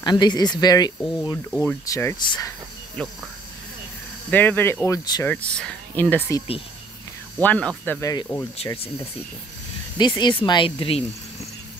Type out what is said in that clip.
And this is very old, old church. Look. Very, very old church in the city. One of the very old church in the city. This is my dream.